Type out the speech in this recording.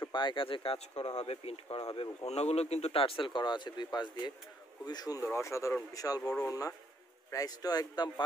পায়ে কাজে কাজ করা হবে, প্রিন্ট করা হবে এবং ওড়নাগুলো কিন্তু টার্সেল করা আছে দুই পাশ দিয়ে। খুবই সুন্দর, অসাধারণ, বিশাল বড় ওড়না। প্রাইসটাও একদম।